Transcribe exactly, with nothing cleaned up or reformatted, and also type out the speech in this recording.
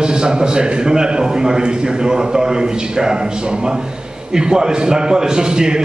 Sessantasette, non è proprio una rivistina dell'oratorio di Chicago, insomma, il quale, la quale sostiene